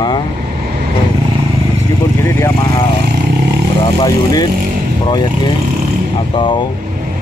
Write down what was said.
Meskipun gini dia mahal. Berapa unit proyeknya atau